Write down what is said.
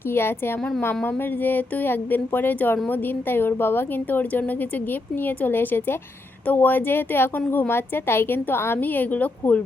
কি আছে। আমার মাম্মামের যেহেতু একদিন পরে জন্মদিন, তাই ওর বাবা কিন্তু ওর জন্য কিছু গিফট নিয়ে চলে এসেছে। তো ও যেহেতু এখন ঘুমাচ্ছে, তাই কিন্তু আমি এগুলো খুলব।